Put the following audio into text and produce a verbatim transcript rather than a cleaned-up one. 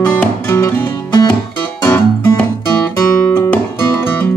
(no speech)